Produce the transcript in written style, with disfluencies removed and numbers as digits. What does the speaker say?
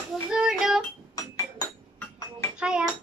Huzurlu hayat.